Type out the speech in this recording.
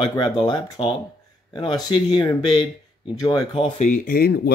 I grab the laptop and I sit here in bed, enjoy a coffee, and